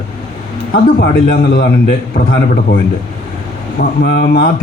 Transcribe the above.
അത് പാടില്ല എന്നുള്ളതാണ് എന്റെ പ്രധാനപ്പെട്ട പോയിന്റ്.